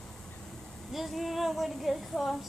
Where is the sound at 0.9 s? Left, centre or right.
Centre.